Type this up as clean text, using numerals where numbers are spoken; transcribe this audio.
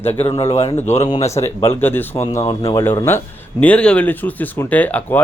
దగ్గర ఉన్న వాళ్ళు వారిని దూరంగా ఉన్నా సరే బల్క్గా తీసుకుందాం అనుకునే వాళ్ళు ఎవరన్నా నేరుగా వెళ్ళి చూసి తీసుకుంటే ఆ.